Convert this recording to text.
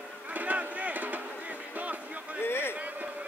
Cambia, Andrés. Andrés, de dos y ojo de.